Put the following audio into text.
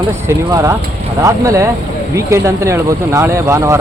ಅಂದರೆ ಶನಿವಾರ, ಅದಾದಮೇಲೆ ವೀಕೆಂಡ್ ಅಂತಲೇ ಹೇಳ್ಬೋದು. ನಾಳೆ ಭಾನುವಾರ.